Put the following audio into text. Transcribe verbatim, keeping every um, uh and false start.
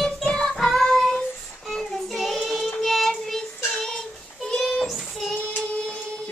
Your eyes and sing everything you see.